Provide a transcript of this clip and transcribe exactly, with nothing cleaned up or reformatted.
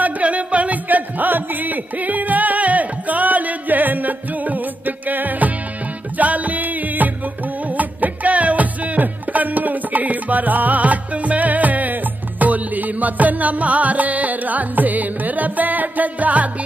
नागण बन के खागी हीरे कालजे न चूट के, चाली उठ के उस कन्नू की बारात में। बोली मत न मारे रांझे मेरे बैठ जागी।